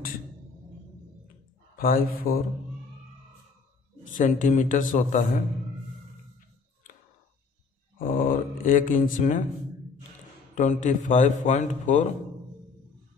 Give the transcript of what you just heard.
54 centimetres होता है और 1 इंच में 25.4।